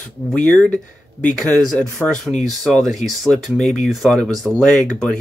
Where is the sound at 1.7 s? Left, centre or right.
Centre.